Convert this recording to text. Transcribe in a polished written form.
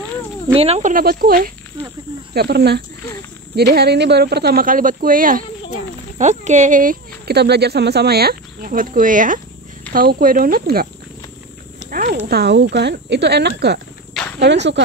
Minang pernah buat kue? Nggak pernah. Nggak pernah. Jadi hari ini baru pertama kali buat kue ya? Ya. Oke, kita belajar sama-sama ya, buat kue ya. Tahu kue donat nggak? Tahu. Tahu kan? Itu enak nggak? Kalian suka?